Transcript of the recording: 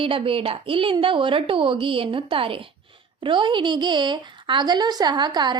ನೀಡಬೇಡ, ಇಲ್ಲಿಂದ ಹೊರಟು ಹೋಗಿ ಎನ್ನುತ್ತಾರೆ. ರೋಹಿಣಿಗೆ ಆಗಲೂ ಸಹ ಕಾರಣ.